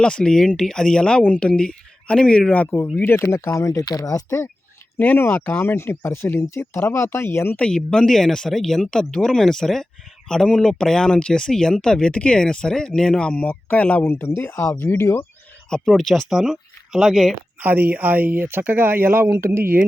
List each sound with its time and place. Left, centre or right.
0.0 s speech: centre
3.0 s speech: left
3.5 s speech: left
3.9 s speech: left
4.9 s speech: left
7.6 s speech: centre
14.1 s speech: left
15.9 s speech: centre
16.3 s speech: centre
17.6 s speech: right